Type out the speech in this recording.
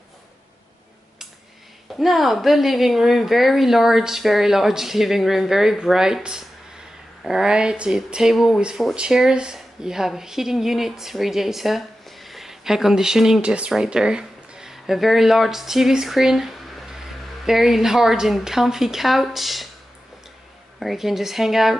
Now the living room, very large, very large living room, very bright. All right, a table with 4 chairs. You have a heating unit, radiator, air conditioning just right there. A very large TV screen, very large and comfy couch where you can just hang out.